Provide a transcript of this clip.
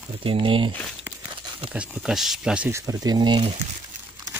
Seperti ini, bekas-bekas plastik seperti ini.